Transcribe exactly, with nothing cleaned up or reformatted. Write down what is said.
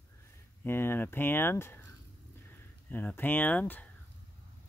And a pand, and a pand.